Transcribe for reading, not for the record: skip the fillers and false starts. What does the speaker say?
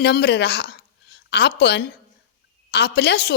नम्र राहा. आपण आपल्या.